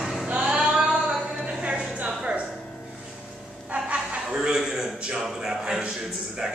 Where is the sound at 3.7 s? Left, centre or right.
Right.